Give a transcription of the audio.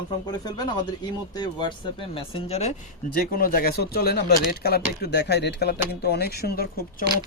Confirm করে ফেলবেন আমাদের ইমোতে, হোয়াটসঅ্যাপে, মেসেঞ্জারে, যে কোনো জায়গায়। সো চলেন আমরা রেড কালারটা একটু দেখাই। রেড কালারটা কিন্তু অনেক সুন্দর, খুব চমৎকার।